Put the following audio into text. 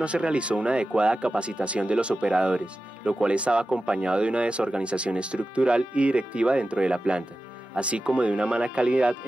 No se realizó una adecuada capacitación de los operadores, lo cual estaba acompañado de una desorganización estructural y directiva dentro de la planta, así como de una mala calidad.